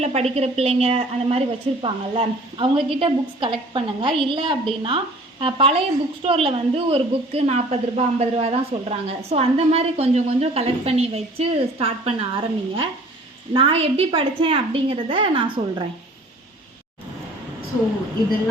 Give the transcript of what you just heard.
படிக்கிற பிள்ளைங்க அந்த மாதிரி வச்சுருப்பாங்கல்ல, அவங்கக்கிட்ட புக்ஸ் கலெக்ட் பண்ணுங்கள். இல்லை அப்படின்னா பழைய புக் ஸ்டோரில் வந்து ஒரு புக்கு 40 ரூபா 50 ரூபா தான் சொல்கிறாங்க. ஸோ அந்த மாதிரி கொஞ்சம் கொஞ்சம் கலெக்ட் பண்ணி வச்சு ஸ்டார்ட் பண்ண ஆரம்பிங்க. நான் எப்படி படித்தேன் அப்படிங்கிறத நான் சொல்கிறேன். ஸோ இதெல்லாம்.